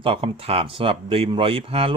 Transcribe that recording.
ตอบคำถามสำหรับ Dream 125